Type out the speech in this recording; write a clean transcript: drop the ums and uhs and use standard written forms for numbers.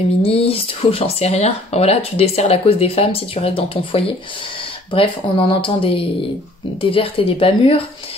Féministe ou j'en sais rien. Voilà, tu desserres la cause des femmes si tu restes dans ton foyer. Bref, on en entend des vertes et des pas mûres.